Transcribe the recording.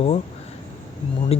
முடிஞ்ச.